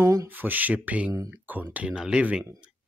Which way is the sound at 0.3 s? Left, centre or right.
Right.